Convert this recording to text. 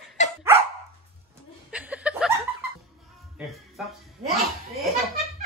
Here, stop.